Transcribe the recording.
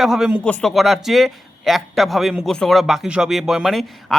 ভাবে মুখস্থ করার চেয়ে একটা ভাবে মুখস্থ করা, বাকি সব এ মানে।